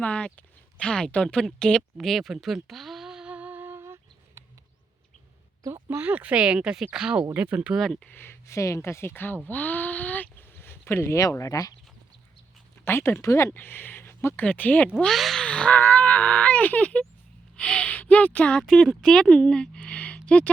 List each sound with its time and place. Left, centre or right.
0.0 s speech: centre; by 3.8 s right
3.8 s a sound: right
5.9 s speech: right
7.8 s speech: centre
8.1 s speech: left
9.5 s a sound: left
11.2 s speech: left
12.8 s speech: left
13.5 s speech: left
14.9 s speech: centre
15.4 s livestock: centre
17.6 s speech: centre